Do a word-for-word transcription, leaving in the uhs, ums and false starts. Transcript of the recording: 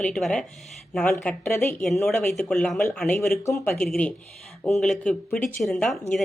சொல்லிட்டு வரேன். நான் கற்றதை என்னோட வைத்துக்கொள்ளாமல் அனைவருக்கும் பகிர்கிறேன். உங்களுக்கு பிடிச்சிருந்தால் இதை.